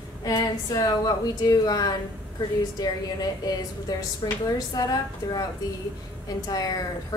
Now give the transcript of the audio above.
And so what we do on Purdue's dairy unit is there's sprinklers set up throughout the entire